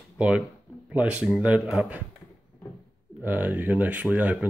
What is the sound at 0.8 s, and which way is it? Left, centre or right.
Speech, centre.